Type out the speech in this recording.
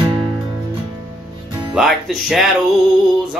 Like the shadows.